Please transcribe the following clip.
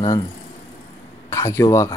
가교와.